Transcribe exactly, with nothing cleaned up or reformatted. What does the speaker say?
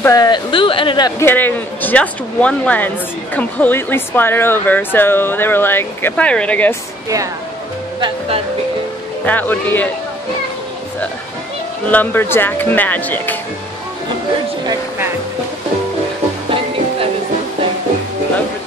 But Lou ended up getting just one lens completely splattered over, so they were like, a pirate, I guess. Yeah, that, that'd be it. That would be it. So, lumberjack magic. Lumberjack magic. I think that is the thing. Lumberjack.